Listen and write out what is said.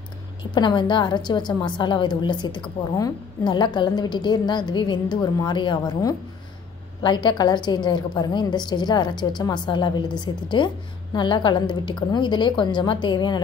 இப்போ நம்ம வந்து அரைச்சி வச்ச மசாலாவை இது உள்ளே சேர்த்துக்க போகிறோம். நல்லா கலந்து விட்டுட்டே இருந்தால் அதுவே வெந்து ஒரு மாதிரியாக வரும். லைட்டாக கலர் சேஞ்ச் ஆகிருக்கு பாருங்கள். இந்த ஸ்டேஜில் அரைச்சி வச்ச மசாலா விழுது சேர்த்துட்டு நல்லா கலந்து விட்டுக்கணும். இதிலே கொஞ்சமாக தேவையான